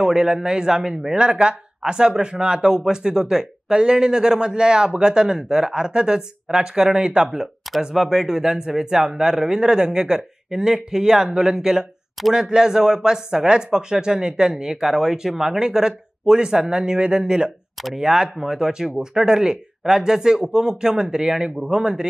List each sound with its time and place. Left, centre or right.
0.0 s speech: centre
7.9 s speech: centre